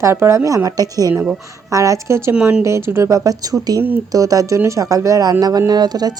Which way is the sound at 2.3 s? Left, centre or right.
Centre.